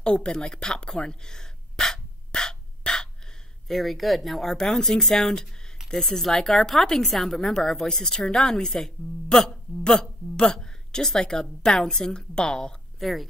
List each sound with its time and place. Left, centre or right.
0.0 s speech: left
0.5 s gasp: centre
3.6 s a woman's voice: centre
13.0 s speech: centre